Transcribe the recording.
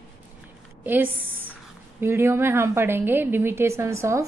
इस वीडियो में हम पढ़ेंगे लिमिटेशंस ऑफ।